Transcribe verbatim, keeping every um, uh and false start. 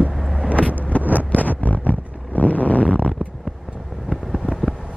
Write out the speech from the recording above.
(no speech)